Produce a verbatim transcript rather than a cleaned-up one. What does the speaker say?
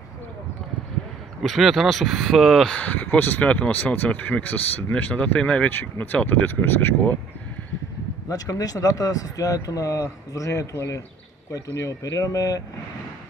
Господин Атанасов, какво е състоянието на С Н Ц Нефтохимик с днешна дата и най-вече на цялата детско-юношеска школа? Значи към днешна дата състоянието на сдружението, нали, което ние оперираме,